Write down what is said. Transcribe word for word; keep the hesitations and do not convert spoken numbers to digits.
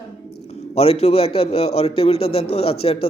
আর একটু একটা আর টেবিলটা দেন তো, আর চেয়ারটা।